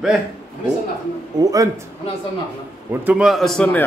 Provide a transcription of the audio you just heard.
باهي. وانت؟ أنا صنعنا. وأنتم الصناع.